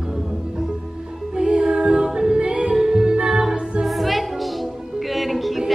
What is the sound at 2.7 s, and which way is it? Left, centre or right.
Music, centre.